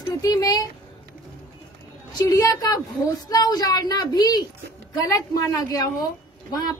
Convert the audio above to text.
संस्कृति में चिड़िया का घोंसला उजाड़ना भी गलत माना गया हो, वहां।